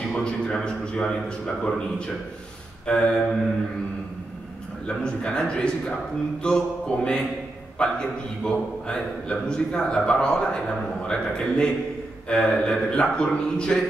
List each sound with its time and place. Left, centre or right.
0.1 s a man's voice: centre
4.8 s a man's voice: centre